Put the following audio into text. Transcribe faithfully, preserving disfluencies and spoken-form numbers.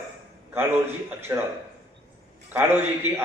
కాళోజీ అక్షరాలు. కాళోజీకి.